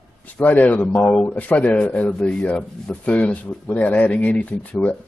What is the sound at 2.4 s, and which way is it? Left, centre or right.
Speech, left.